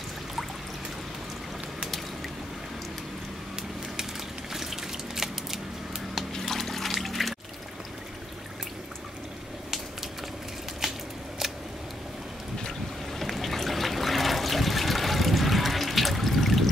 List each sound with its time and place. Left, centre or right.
4.5 s a sound: centre
6.6 s trickle: centre
13.2 s trickle: centre